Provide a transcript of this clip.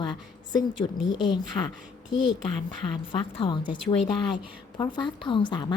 ซึ่งจุดนี้เองค่ะ ที่การทานฟักทองจะช่วยได้ เพราะฟักทองสามารถ